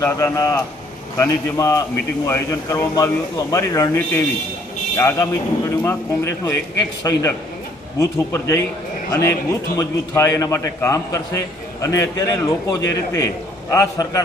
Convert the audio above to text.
દાદાના સાનિધ્યમાં મિટિંગનું આયોજન કરવામાં આવ્યું હતું. અમારી રણનીતિ એવી છે કે આગામી ચૂંટણીમાં કોંગ્રેસનો એક એક સૈનિક બૂથ ઉપર જઈ અને બૂથ મજબૂત થાય એના માટે કામ કરશે. અને અત્યારે લોકો જે રીતે આ સરકાર